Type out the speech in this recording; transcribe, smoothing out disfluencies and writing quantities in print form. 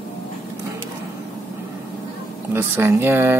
Desainnya.